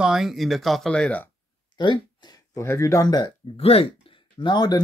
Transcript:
Sign in the calculator. Okay, so have you done that? Great. Now the